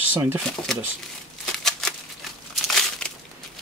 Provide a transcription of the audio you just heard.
Something different to this.